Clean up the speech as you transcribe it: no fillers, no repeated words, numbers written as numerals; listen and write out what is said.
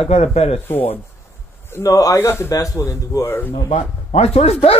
I got a better sword. No, I got the best one in the world. No, my sword is better.